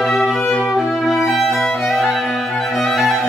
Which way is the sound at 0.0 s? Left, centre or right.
Centre.